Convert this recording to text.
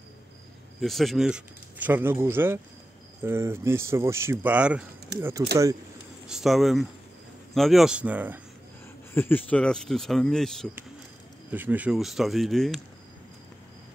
Jesteśmy już w Czarnogórze, w miejscowości Bar. Ja tutaj stałem na wiosnę i teraz w tym samym miejscu żeśmy się ustawili.